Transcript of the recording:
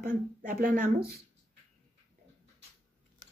Aplanamos.